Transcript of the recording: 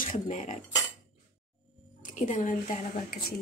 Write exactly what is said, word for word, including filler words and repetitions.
خمارات. إذا غنبدا على بركة.